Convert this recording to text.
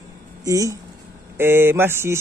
E maxixe.